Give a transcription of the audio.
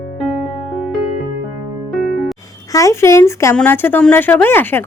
Hi friends, কেমন আছো তোমরা সবাই? আশা